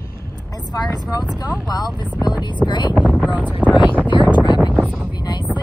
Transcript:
As far as roads go, well, visibility is great. Roads are dry and clear. Traffic is moving nicely.